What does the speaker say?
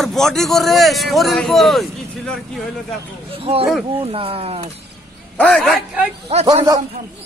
Body করে শরীর কই? কি ছিল আর কি হইলো দেখো। সর্বনাশ। এই, থাম, থাম।